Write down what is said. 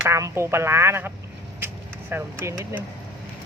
ตำปูปลาร้านะครับ ใส่ขนมจีนนิดนึง